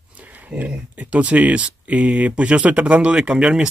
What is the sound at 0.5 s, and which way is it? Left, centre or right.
Speech, centre.